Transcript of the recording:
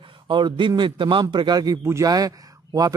और दिन में तमाम प्रकार की पूजाएं वहाँ पे।